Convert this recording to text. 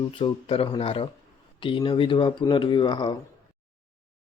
चं उत्तर होणार 3. विधवा पुनर्विवाह.